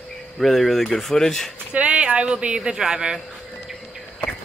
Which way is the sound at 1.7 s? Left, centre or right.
Right.